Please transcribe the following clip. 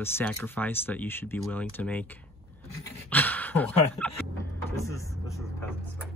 A sacrifice that you should be willing to make. What? This is peasant.